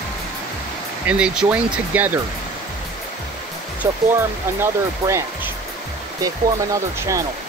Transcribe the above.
And they join together to form another branch. They form another channel.